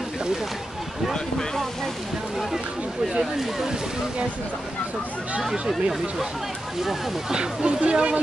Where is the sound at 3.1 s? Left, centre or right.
Centre.